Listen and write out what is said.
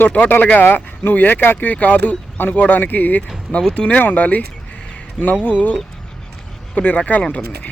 So టోటల్గా నువ్వు ఏకాకివి కాదు అనుకోవడానికి నవ్వుతూనే ఉండాలి. నవ్వు కొన్ని రకాలు ఉంటుంది.